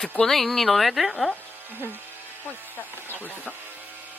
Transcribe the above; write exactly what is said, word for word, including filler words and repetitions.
듣고는 있니 너네들? 어? 듣고 있어. 듣고 있어?